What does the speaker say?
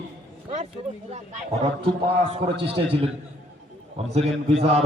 Forward to pass করার চেষ্টায় ছিলেন। Once again.